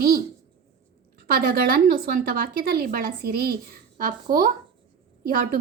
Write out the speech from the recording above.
ಪದಗಳನ್ನು ಸ್ವಂತ ವಾಕ್ಯದಲ್ಲಿ ಬಳಸಿರಿ. आपको you have to.